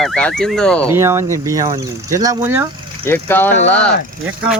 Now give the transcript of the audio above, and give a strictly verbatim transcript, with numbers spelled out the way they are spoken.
કાચિંદો. બિયાવન ની બિયાવન ની કેટલા બોલ્યો? એકાવન લાખ. એકાવન.